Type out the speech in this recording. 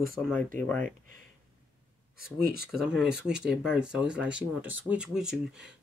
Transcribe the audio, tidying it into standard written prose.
Or something like that, right? Switch, because I'm hearing switch that birth. So it's like she wants to switch with you.